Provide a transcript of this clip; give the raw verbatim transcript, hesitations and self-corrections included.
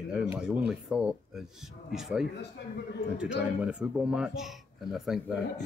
Now my only thought is East Fife and to try and win a football match, and I think that.